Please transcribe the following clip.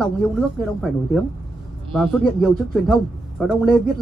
Lòng yêu nước nên ông phải nổi tiếng và xuất hiện nhiều trước truyền thông. Còn ông Lê Viết.